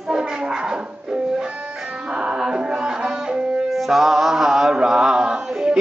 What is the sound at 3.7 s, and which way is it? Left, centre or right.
Chant, centre.